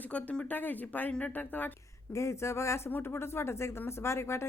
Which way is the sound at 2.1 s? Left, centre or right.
Left.